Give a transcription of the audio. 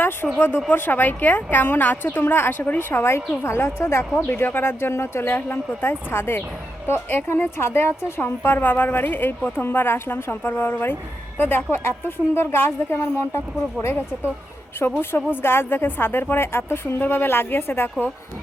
শুভ দুপুর সবাইকে, কেমন আছো তোমরা? আশা করি সবাই খুব ভালো আছো। দেখো ভিডিও করার জন্য চলে আসলাম কোথায়, ছাদে। তো এখানে ছাদে আছে শম্পার বাবার বাড়ি। এই প্রথমবার আসলাম শম্পার বাবার বাড়ি। তো দেখো এত সুন্দর গাছ দেখে আমার মনটা পুরো ভরে গেছে। তো সবুজ সবুজ গাছ দেখে ছাদের পরে এত সুন্দরভাবে লাগিয়েছে দেখো।